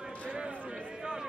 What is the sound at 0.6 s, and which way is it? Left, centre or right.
Run, right.